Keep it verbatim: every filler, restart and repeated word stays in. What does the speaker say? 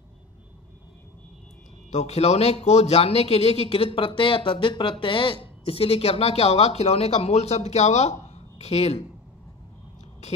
तो खिलौने को जानने के लिए कि कृत प्रत्यय या तद्धित प्रत्यय है, इसके लिए करना क्या होगा, खिलौने का मूल शब्द क्या होगा, खेल।